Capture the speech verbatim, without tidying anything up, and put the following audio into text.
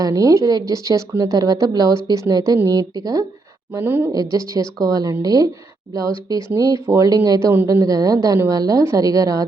అని అడ్జస్ట్ చేసుకున్న తర్వాత బ్లౌజ్ పీస్ని అయితే నీట్గా మనం అడ్జస్ట్ చేసుకోవాలండి. బ్లౌజ్ పీస్ని ఫోల్డింగ్ అయితే ఉంటుంది కదా, దానివల్ల సరిగా రాదు.